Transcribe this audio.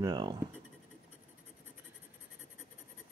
No.